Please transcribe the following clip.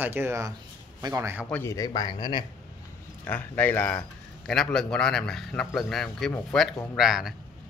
Thôi chứ mấy con này không có gì để bàn nữa anh em. Đó, đây là cái nắp lưng của nó anh em nè, nắp lưng nó em kiếm một vết cũng không ra nè.